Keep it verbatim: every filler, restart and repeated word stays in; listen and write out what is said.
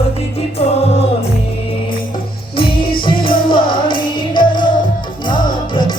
ఒదిగిపోని నీ సిలువ నీడలో నా బ్రతుకు.